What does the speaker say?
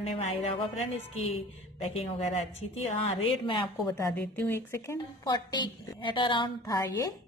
में आ ही रहा होगा फ्रेंड, इसकी पैकिंग वगैरह अच्छी थी। हाँ, रेट मैं आपको बता देती हूँ, एक second. 40 eight around था ये।